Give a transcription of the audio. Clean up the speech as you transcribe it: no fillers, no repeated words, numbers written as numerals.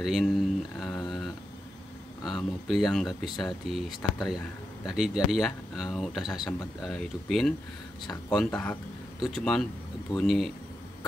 Mobil yang nggak bisa di starter ya. Tadi ya udah saya sempat hidupin, saya kontak itu cuman bunyi.